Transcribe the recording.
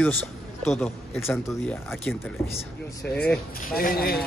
Todo el santo día aquí en Televisa. Yo sé.